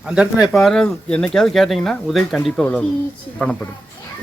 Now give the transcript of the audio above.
அந்த இடத்துல எப்போ என்னைக்காவது கேட்டிங்கன்னா உதவி கண்டிப்பாக உள்ள பண்ணப்படும்.